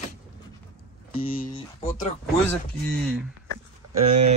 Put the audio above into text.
E outra coisa que